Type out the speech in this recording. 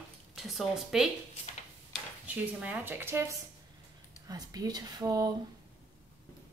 To source B, choosing my adjectives as beautiful,